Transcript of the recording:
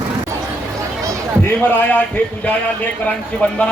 भीमराया, घे तुझ्या या लेकरांची वंदना.